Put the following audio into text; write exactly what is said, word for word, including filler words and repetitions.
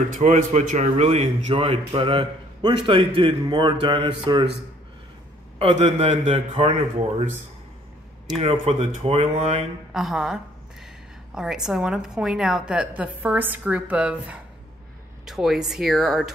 Toys, which I really enjoyed, but I wish they did more dinosaurs other than the carnivores, you know, for the toy line. Uh-huh. All right, so I want to point out that the first group of toys here are